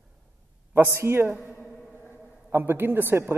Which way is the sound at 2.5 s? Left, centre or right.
Right.